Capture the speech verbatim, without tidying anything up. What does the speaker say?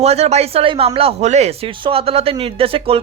দু হাজার বাইশ সালে এই মামলা হলে শীর্ষ আদালতের নির্দেশে।